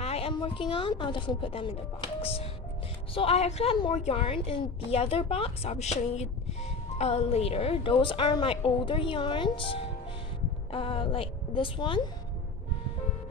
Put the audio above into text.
I am working on. I'll definitely put them in the box. So I actually have more yarn in the other box. I'll be showing you later. Those are my older yarns, like this one.